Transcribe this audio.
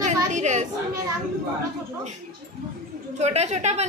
धनतेरस। छोटा छोटा।